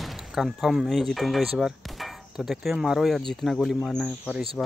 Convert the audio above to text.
Confirm मैं ही जीतूंगा इस बार। तो देखते हैं, मारो यार जितना गोली मारना है, पर इस बार।